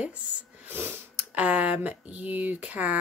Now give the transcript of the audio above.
You can.